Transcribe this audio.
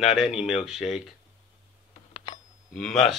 Not any milkshake.